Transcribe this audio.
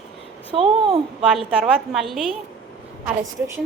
So వాళ్ళ తర్వాత మళ్ళీ ఆ రెస్ట్రిక్షన్స్.